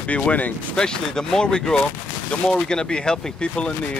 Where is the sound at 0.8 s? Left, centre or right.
Centre.